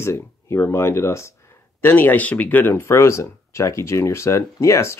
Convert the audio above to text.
He reminded us. Then the ice should be good and frozen, Jackie Jr. said. Yes,